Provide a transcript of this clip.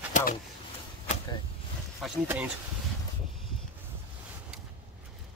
Au. Oké. Hij is niet eens.